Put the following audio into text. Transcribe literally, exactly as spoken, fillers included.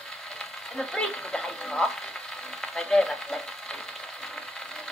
I'm afraid to go to Highcroft. My bear must.